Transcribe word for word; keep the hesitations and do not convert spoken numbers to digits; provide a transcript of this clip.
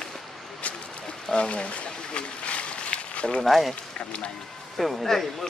អឺមែនតែខ្លួនឯង កាត់ខ្លួនឯង គឺមិន។